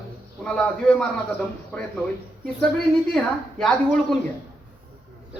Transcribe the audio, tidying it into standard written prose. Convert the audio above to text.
कुणाला जीवे मारण्याचा प्रयत्न होईल. ही सगळी नीती आहे ना, ही आधी ओळखून घ्या.